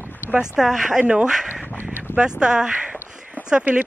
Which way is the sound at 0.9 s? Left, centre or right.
Centre.